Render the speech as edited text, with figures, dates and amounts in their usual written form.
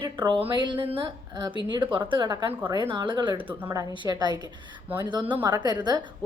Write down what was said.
ഒരു ട്രോമയിൽ നിന്ന് പിന്നീട് പുറത്ത് കടക്കാൻ കുറേ നാളുകളെടുത്തു നമ്മുടെ അനീഷേട്ടായിക്ക്. മോനിതൊന്നും മറക്കരുത്.